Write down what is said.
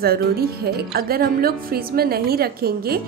ज़रूरी है। अगर हम लोग फ्रिज में नहीं रखेंगे।